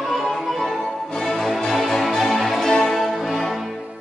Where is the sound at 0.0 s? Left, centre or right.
Centre.